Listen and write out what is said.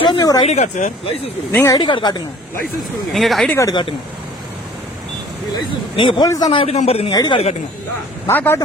Show me ஒரு ID card sir. Licence கொடுங்க. நீங்க ஐடி கார்டு காட்டுங்க. லைசென்ஸ் கொடுங்க. நீங்க ஐடி கார்டு காட்டுங்க. நீங்க லைசென்ஸ். நீங்க போலீஸ் தான், நான் எப்படி நம்புறது? நீங்க ஐடி கார்டு காட்டுங்க. நான் காட்டுவேன்.